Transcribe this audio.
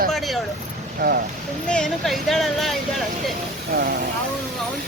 Body ಅವಳು. ಸುಮ್ಮನೆ ಏನಕ್ಕೆ ಇದ್ದಾಳಲ್ಲ, ಇದ್ದಾಳ ಅಷ್ಟೇ. ಅವನು.